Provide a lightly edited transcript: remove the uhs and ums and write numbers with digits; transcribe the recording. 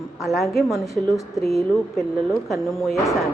అలాగే మనుషులు, స్త్రీలు, పిల్లలు కన్నుమూయసాగారు.